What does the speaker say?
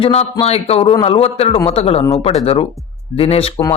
ಮಂಜುನಾಥ್ ನಾಯ್ಕ್ ಅವರು 42 ಮತಗಳನ್ನು ಪಡೆದರು. ದಿನೇಶ್ ಕುಮಾರ್.